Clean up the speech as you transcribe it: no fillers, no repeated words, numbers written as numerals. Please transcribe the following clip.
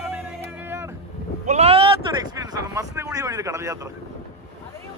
വല്ലാത്തൊരു എക്സ്പീരിയൻസ് ആണ് മസിനഗുഡി വഴി ഒരു കടൽ യാത്ര.